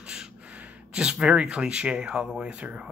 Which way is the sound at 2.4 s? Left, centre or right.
Right.